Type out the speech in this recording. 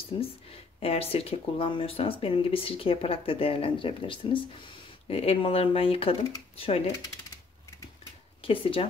Eğer sirke kullanmıyorsanız benim gibi sirke yaparak da değerlendirebilirsiniz. Elmalarımı ben yıkadım. Şöyle keseceğim.